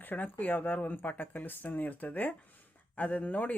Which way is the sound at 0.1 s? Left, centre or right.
Left.